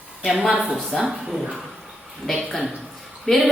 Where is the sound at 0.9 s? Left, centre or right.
Centre.